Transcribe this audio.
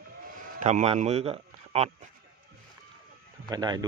ทำมันมือก็អត់ไม่ได้ดู